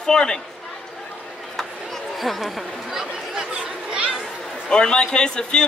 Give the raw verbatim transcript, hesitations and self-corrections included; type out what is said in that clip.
Forming. Or in my case, a few.